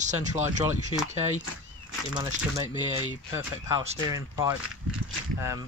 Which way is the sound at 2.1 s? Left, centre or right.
Centre.